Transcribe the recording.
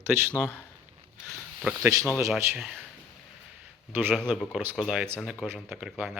Практично лежачий. Дуже глибоко розкладається, не кожен так реклайнер.